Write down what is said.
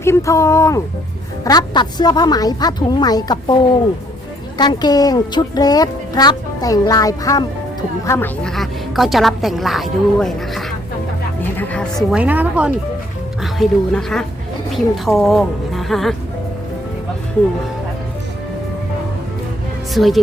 พิมพ์ทอง รับตัดเสื้อผ้าไหมผ้าถุงไหมกระโปรง กางเกง ชุดเดรส รับแต่งลายผ้าถุงผ้าไหมนะคะ ก็จะรับแต่งลายด้วยนะคะ เนี่ยนะคะ สวยนะคะทุกคน ให้ดูนะคะ พิมพ์ทองนะคะ สวยจ